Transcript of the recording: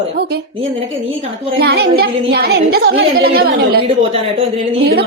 Okay. നീ നിനക്ക് നീ കണക്ക് ഞാൻ എന്റെ സ്വർണ്ണം എടുക്കില്ലെന്നേ പറഞ്ഞുള്ളൂ. വീട് പോറ്റാനായിട്ടോ എന്തിനേലും നീ വീട്.